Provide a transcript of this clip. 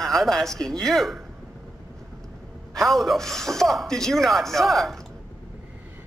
I'm asking you. How the fuck did you not know? Sir.